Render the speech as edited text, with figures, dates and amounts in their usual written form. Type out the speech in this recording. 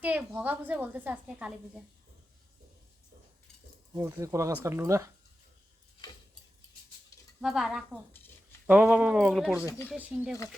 ভগা পূজা বলতেছে, আজকে কালী পূজা। বলতে কলা গাছ কাটলু না। বাবা রাখো। বাবা বাবা বাবা, ওগুলো পড়বে। দুটো সিংড়ে।